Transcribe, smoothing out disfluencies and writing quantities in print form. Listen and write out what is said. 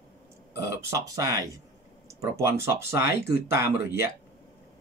ផ្សព្វផ្សាយប្រព័ន្ធផ្សព្វផ្សាយគឺតាមរយៈ